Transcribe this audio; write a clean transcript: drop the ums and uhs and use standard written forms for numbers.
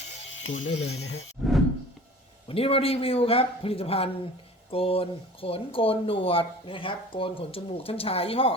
โกนได้เลยนะฮะ วันนี้มารีวิวครับ ผลิตภัณฑ์โกนขนโกนหนวดนะครับ โกนขนจมูกท่านชายยี่ห้อ